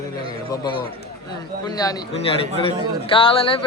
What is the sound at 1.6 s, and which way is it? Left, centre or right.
A man's voice, centre.